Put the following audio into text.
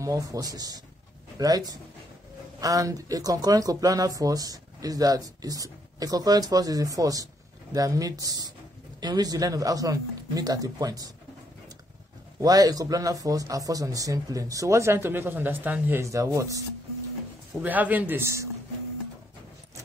More forces, right? And a concurrent coplanar force is that a concurrent force is a force that meets in which the line of action meet at a point, while a coplanar force are force on the same plane. So what's trying to make us understand here is that what we'll be having this.